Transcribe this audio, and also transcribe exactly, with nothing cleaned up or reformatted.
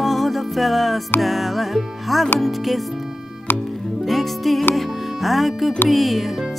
All the fellas that I haven't kissed. Next year I could be.